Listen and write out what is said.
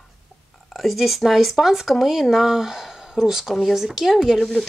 Здесь на испанском и на русском языке. Я люблю